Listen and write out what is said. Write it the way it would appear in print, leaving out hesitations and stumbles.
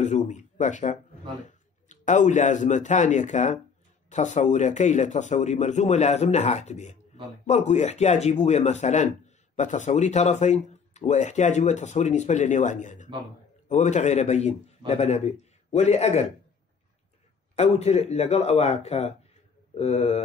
مەلزومی باشە. ئەو لازمەتانێکە تەسەورەکەی لە تەسەوری مەلزومە لازم نەهاتبێ، بەڵکو احتیاجی بووێ مەسەلەن بە تەسەوری تەرەفین و احتیاجی بووە تەسەوری نیسبەت لە نێوانیانە، ئەوە بێتە غێرە بەین لە بەنابێ. وەلێ ئەگەر ئەوتر لەگەڵ ئەوە کە.